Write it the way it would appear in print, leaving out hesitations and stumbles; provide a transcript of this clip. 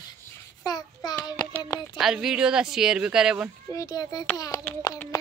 Subscribe भी करना। और वीडियो तो शेयर भी करे बोन। वीडियो तो शेयर भी करना।